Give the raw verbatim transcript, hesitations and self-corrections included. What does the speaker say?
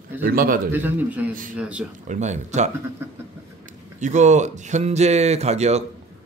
얼마 받을래요? 회장님 정해 주셔야죠. 얼마예요? 자, 이거 현재 가격.